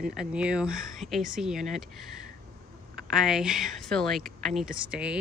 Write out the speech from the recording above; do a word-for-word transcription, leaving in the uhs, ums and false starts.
A new A C unit. I feel like I need to stay.